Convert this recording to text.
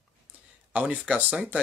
A unificação italiana.